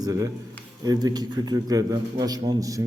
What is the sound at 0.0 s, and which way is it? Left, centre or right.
A man's voice, centre.